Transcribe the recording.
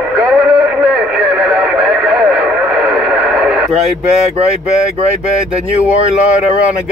Governor's Mansion, and I'm back home. Right back, right back, right back. The new warlord around the.